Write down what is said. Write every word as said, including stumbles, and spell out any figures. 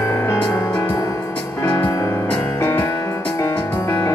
(no speech)